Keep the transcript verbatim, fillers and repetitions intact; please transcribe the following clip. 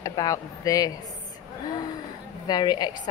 About this. Very exciting.